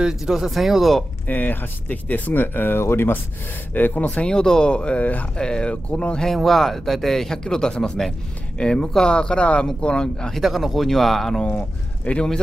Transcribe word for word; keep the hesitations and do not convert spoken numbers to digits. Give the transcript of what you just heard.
自動車専用道、えー、走ってきてすぐ、えー、おります。えー、この専用道、えーえー、この辺はだいたいひゃっキロ出せますね。えー、向川から向こうの日高の方にはあの襟裳岬。